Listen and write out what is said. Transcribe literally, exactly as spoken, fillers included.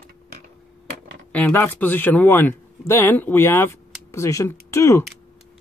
And that's position one. Then we have position two.